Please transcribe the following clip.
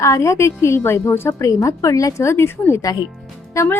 आर्या देखील वैभवच्या प्रेमात पडल्याचं दिसून येत आहे. त्यामुळे.